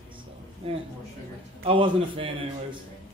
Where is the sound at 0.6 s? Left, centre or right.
Centre.